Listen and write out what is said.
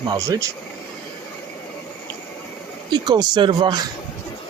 Smażyć. I konserwa.